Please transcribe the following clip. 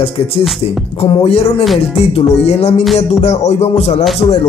Que existen. Como vieron en el título y en la miniatura, hoy vamos a hablar sobre los